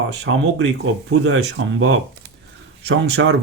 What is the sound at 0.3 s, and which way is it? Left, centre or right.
Speech, right.